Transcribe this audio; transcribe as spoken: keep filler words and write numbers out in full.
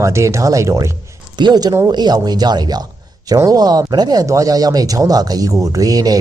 တင်ထားလိုက်တော့တယ်။ပြီးတော့ကျွန်တော်တို့အိပ်ရာဝင်ကြတယ်ဗျ။ကျွန်တော်တို့ကမနက်ဖြန်သွားကြရမယ့်ချောင်းသာခရီးကိုတွေးနေ။